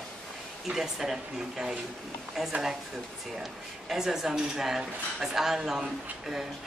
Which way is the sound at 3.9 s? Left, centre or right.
Centre.